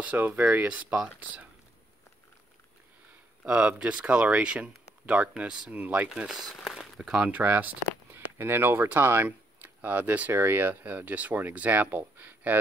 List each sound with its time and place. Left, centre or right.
0.0 s speech: centre
3.4 s speech: centre